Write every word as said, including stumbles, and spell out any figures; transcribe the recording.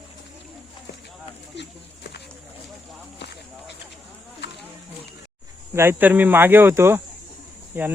Guys, तर मी मागे होतो. यांना.